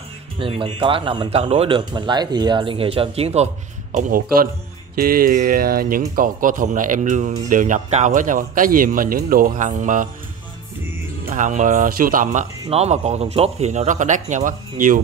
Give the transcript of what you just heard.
Nên mình các bác nào mình cân đối được mình lấy thì liên hệ cho em Chiến thôi, ủng hộ kênh. Chứ những con thùng này em đều nhập cao hết nha bác. Cái gì mà những đồ hàng mà sưu tầm á, nó mà còn thùng xốp thì nó rất là đắt nha bác. Nhiều.